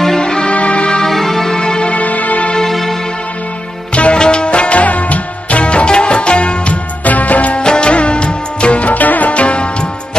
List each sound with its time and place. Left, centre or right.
0.2 s music: left
1.0 s music: centre
1.6 s music: left
2.0 s music: left
2.7 s music: centre
3.9 s music: left
7.1 s music: left
7.5 s music: left
9.3 s music: left